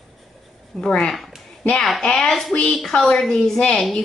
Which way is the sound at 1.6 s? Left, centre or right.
Left.